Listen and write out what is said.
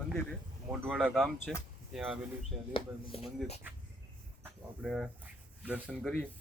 મંદિર મોઢવાડા ગામ છે, ત્યાં આવેલું છે લીરબાઈનું મંદિર. તો આપણે દર્શન કરીએ.